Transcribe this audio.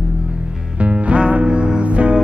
I knew.